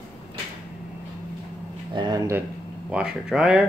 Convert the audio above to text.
And a washer dryer.